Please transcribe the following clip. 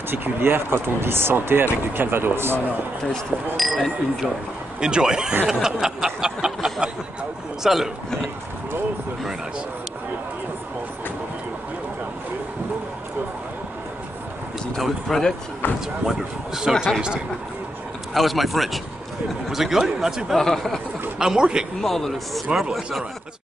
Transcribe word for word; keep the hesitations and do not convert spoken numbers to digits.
Particulière quand on dit santé avec du Calvados. No, no, taste and enjoy. Enjoy. Salut. Very nice. Is it a good product? It's wonderful. So tasty. How was my French? Was it good? Not too bad. I'm working. Marvelous. Marvelous. All right. Let's